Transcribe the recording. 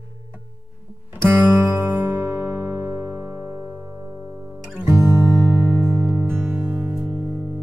(no speech)